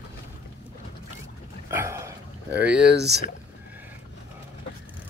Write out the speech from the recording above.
There he is.